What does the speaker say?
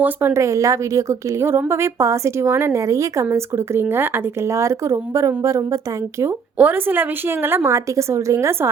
Post பண்ணுற எல்லா வீடியோக்கு கீழேயும் ரொம்பவே பாசிட்டிவான நிறைய கமெண்ட்ஸ் கொடுக்குறீங்க. அதுக்கு எல்லாருக்கும் ரொம்ப ரொம்ப ரொம்ப thank you. ஒரு சில விஷயங்களை மாற்றிக்க சொல்கிறீங்க. ஸோ